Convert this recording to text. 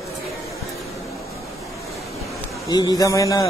ఈ విధమైన.